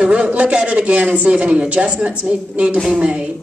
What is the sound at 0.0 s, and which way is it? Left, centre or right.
Speech, right.